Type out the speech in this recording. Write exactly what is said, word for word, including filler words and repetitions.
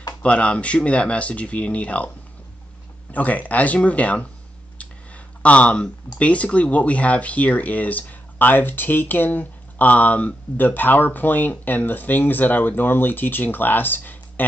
But um, shoot me that message if you need help. Okay, as you move down, um, basically what we have here is I've taken um, the PowerPoint and the things that I would normally teach in class.